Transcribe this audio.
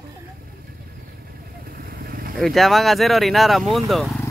Ya van a hacer orinar a Mundo.